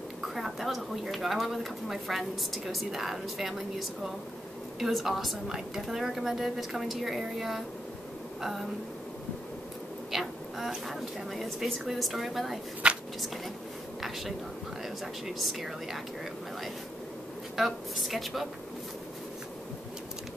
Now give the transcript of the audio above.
Crap, that was a whole year ago. I went with a couple of my friends to go see the Addams Family musical. It was awesome. I definitely recommend it if it's coming to your area. Yeah, Addams Family is basically the story of my life. Just kidding. Actually, no, it was actually scarily accurate of my life. Oh, sketchbook.